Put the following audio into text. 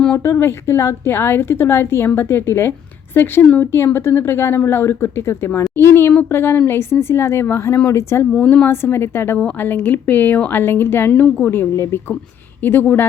Motor vehicle act 1988-ലെ section 181 പ്രകാരമുള്ള ഒരു കുറ്റകൃത്യമാണ്. ഈ നിയമപ്രകാരം ലൈസൻസ് ഇല്ലാതെ വാഹനമോടിച്ചാൽ 3 മാസം വരെ തടവോ അല്ലെങ്കിൽ പിഴയോ അല്ലെങ്കിൽ രണ്ടും കൂടിയും ലഭിക്കും. ഇതുകൂടാതെ.